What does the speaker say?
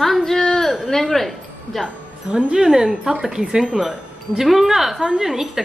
30年ぐらいじゃあ。 30年経った気せんくない？自分が30年生きた。